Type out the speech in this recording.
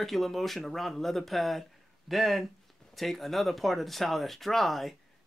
Circular motion around the leather pad. Then take another part of the towel that's dry.